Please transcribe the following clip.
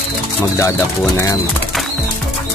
Magdadapo na yan.